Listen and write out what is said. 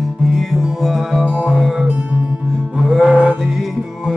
You are worthy, worthy,